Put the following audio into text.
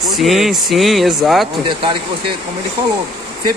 Sim, sim, exato. Um detalhe que você, como ele falou, sempre.